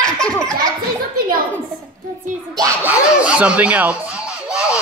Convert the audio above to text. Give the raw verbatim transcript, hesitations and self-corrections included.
Dad, say something else. Dad, say something else. Something else.